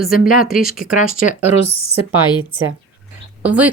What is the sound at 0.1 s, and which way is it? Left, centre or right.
Speech, left.